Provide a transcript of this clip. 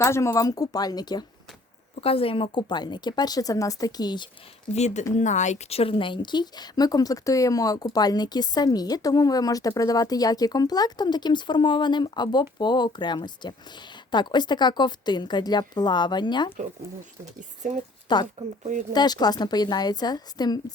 Покажемо вам купальники. Показуємо купальники. Перше, це в нас такий від Nike чорненький. Ми комплектуємо купальники самі, тому ви можете продавати як і комплектом таким сформованим, або по окремості. Так, ось така кофтинка для плавання. То можна і з цими плавками поєднати. Теж класно поєднається з тим.